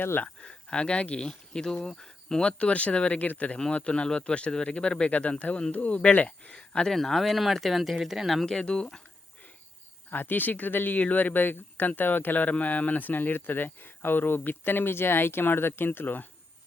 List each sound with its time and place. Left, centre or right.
0.0 s speech: left
0.4 s speech: centre
6.9 s speech: centre
8.4 s speech: centre
10.1 s speech: left